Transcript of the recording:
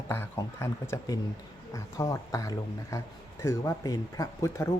ตาของท่านก็จะเป็น ทอดตาลงนะคะ ถือว่าเป็นพระพุทธรูป